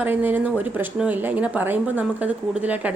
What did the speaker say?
പറയുന്നതിനൊന്നും ഒരു പ്രശ്നവുമില്ല. ഇങ്ങനെ പറയുമ്പോൾ നമുക്കത് കൂടുതലായിട്ട്.